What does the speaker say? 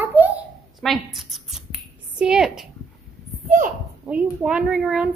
Smile. Sit. Sit. What are you wandering around?